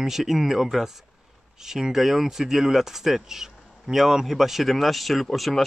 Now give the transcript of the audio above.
Mi się inny obraz, sięgający wielu lat wstecz. Miałam chyba 17 lub 18.